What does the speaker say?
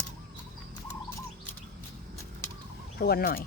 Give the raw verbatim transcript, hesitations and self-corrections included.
รวนหน่อย